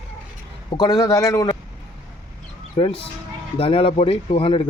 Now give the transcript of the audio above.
ఒక్క నిమిషం సైలెంట్గా ఉండండి ఫ్రెండ్స్. ధనియాల పొడి 200.